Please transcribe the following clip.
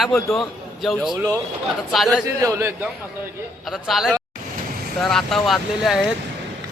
काय बोलतो? जेवलो. आता चालत जेवलो एकदम मस्तपैकी. आता चालत. तर आता वाजलेले आहेत.